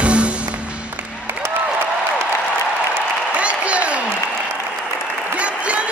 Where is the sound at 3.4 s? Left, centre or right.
Right.